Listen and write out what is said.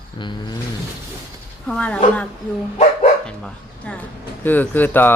อืม เพราะว่าหลามักอยู่ เห็นบ่ จ้ะ คือต่อ